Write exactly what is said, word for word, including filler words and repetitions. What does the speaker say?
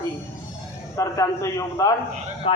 तर त्यांचं योगदान.